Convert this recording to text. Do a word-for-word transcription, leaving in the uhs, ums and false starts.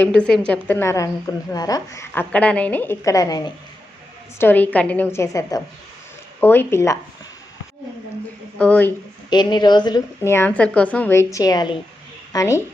Same to same చెప్తున్నారా అనుకుంటున్నారా? అక్కడ నేనే, ఇక్కడ నేనే. స్టోరీ కంటిన్యూ చేసేద్దాం. ఓయ్ పిల్ల, ఓయ్, ఎన్ని రోజులు నీ ఆన్సర్ కోసం వెయిట్ చేయాలి అని.